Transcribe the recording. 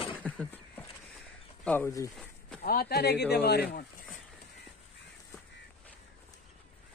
आओ जी। हाँ, तेरे किते बारे हुण।